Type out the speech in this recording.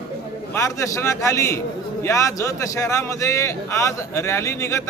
मार्गदर्शनाखाली या जत शहरामध्ये आज रॅली निघत.